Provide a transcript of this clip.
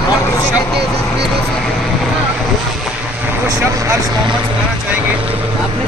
और दो शब्द अर्श मोहम्मद सुनाना चाहेंगे। आपने।